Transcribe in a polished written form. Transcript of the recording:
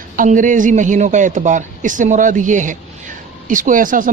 अंग्रेज़ी महीनों का एतबार। इससे मुराद ये है, इसको ऐसा।